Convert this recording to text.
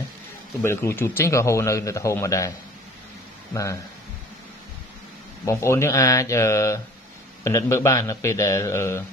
ទោះបីលោកគ្រូជូតចេញក៏ហូរនៅតែហូរមកដែរ។ បាទ បងប្អូនយើងអាចពិនិត្យមើលបាននៅពេលដែល